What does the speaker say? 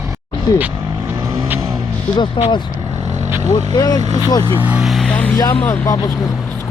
Ты. Тут осталось вот этот кусочек. Там яма, бабушка.